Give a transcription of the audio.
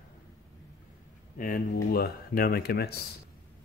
And we'll now make a mess.